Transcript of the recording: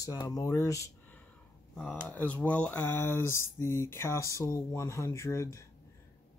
Motors, as well as the Castle 100.